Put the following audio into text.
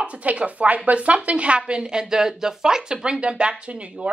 To take a flight, but something happened and the flight to bring them back to New York.